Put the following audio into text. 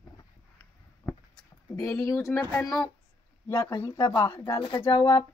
Daily use में पहनो या कहीं पे बाहर डाल के जाओ आप।